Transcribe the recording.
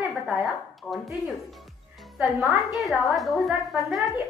ने बताया कॉन्टिन्यूटी। सलमान के अलावा 2015 की।